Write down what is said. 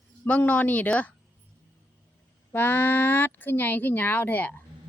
เบิ่งหน่อนี่เด้อ ป๊าด คือใหญ่คือยาวแท้